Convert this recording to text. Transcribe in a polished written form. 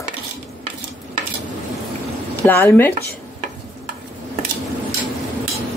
लाल मिर्च।